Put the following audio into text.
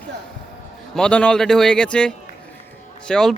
Madan already হয়ে গেছে, সে অল্প।